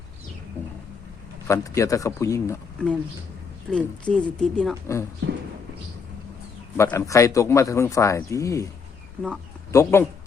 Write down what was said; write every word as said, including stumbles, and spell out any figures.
อืมฝันเกี่ยวแต่กับผู้หญิงเนาะ แม่นเลขสี่สิติดดิเนาะ เออบัดอันไข่ตกมาทางฝ่ายที่ เนาะ ตกลง